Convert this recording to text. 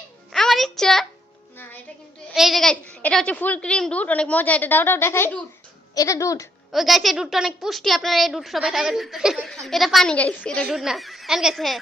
আমার ইচ্ছা। না, এটা কিন্তু এই যে গাইস, এটা হচ্ছে ফুল ক্রিম দুধ, অনেক মজা। এটা দাও দাও দেখাই। দুধ। এটা দুধ। ওই গাইস, এই দুধটা অনেক পুষ্টি, আপনারা এই দুধ সবাই খাবেন। এটা পানি গাইস, এটা দুধ না। এন্ড গাইস, হ্যাঁ।